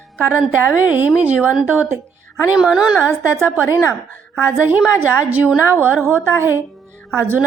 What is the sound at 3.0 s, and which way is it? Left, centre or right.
A woman's voice, right.